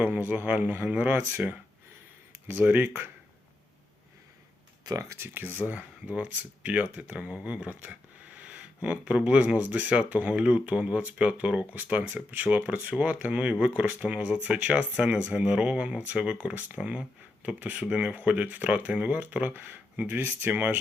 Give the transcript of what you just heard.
Певну загальну генерацію за рік. Так, тільки за 25 треба вибрати. От приблизно з 10 лютого 2025 року станція почала працювати. Ну і використано за цей час, це не згенеровано, це використано. Тобто сюди не входять втрати інвертора. 200 майже.